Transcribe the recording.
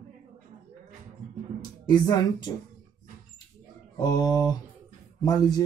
Isn't, मान लीजिए।